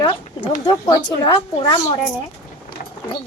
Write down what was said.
ধুক ধুক করছিল, পুরা মরেনি। ধুক।